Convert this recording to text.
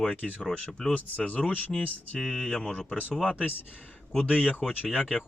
Якісь гроші. Плюс це зручність, і я можу пересуватись куди я хочу, як я.